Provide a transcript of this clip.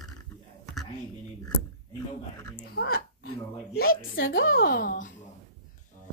I ain't been able to, ain't nobody been able to, you know, like, get Let's go. Blah, blah, blah.